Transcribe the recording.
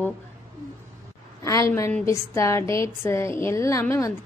Almond, பிஸ்தா, dates எல்லாமே வந்து.